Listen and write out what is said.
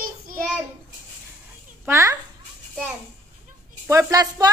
10. Pa? 10. 4 plus 4?